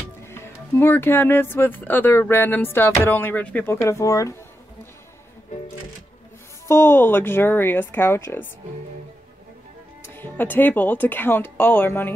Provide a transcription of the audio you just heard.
More cabinets with other random stuff that only rich people could afford. Full luxurious couches. A table to count all our money.